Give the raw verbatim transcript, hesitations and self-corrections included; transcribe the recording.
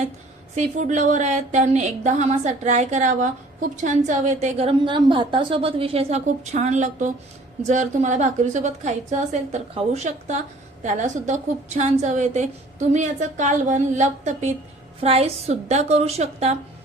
Sea food lover आहेत त्यांनी एकदा हा मासा ट्राय करावा, खूप छान चव येते. गरम गरम भातासोबत विशेष हा खूप छान लागतो. जर तुम्हाला भाकरीसोबत खायचं असेल तर खाऊ शकता, त्याला सुद्धा खूप छान चव येते. तुम्ही याचं कालवण, लपतपीत, फ्राय सुद्धा करू शकता.